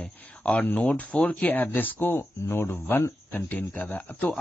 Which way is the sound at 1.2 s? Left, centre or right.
Left.